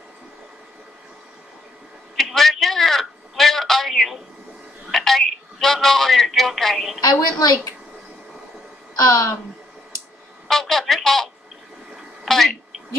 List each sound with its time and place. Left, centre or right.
2.1 s a sound: centre
4.9 s telephone: centre
7.0 s a woman's voice: left
8.9 s a woman's voice: left
10.5 s telephone: centre
12.3 s a sound: centre